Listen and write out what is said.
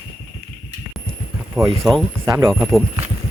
ครับพออีก2-3ดอกครับผม